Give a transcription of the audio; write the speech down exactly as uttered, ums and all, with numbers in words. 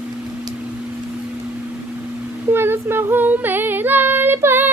Wanna smell homemade lollipop?